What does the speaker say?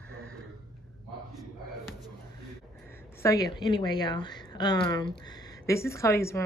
So yeah, anyway, y'all, this is Cody's room.